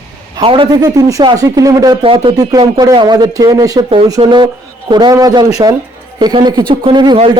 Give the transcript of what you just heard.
হাওড়া থেকে 380 কিলোমিটার পথ অতিক্রম করে আমাদের ট্রেন এসে পৌঁছলো কোডারমা জংশন। এখানে কিছুক্ষণেরই হল্ট।